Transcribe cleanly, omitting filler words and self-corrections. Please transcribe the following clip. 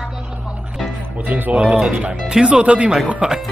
我听说了，就特地买蘑菇。听说特地买过来。